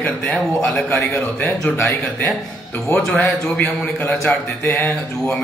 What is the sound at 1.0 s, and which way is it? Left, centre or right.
Speech, left.